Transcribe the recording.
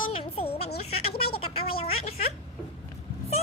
เป็นหนังสือแบบนี้นะคะ อธิบายเกี่ยวกับอวัยวะนะคะ